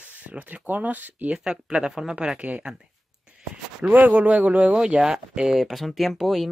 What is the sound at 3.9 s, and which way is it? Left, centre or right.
Speech, right.